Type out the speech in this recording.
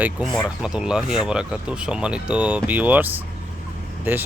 আলাইকুম রহমতুল্লাহি আবরাকাতু। সম্মানিত ভিউয়ার্স, দেশ।